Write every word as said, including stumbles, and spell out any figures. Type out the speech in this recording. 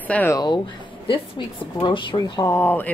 So this week's grocery haul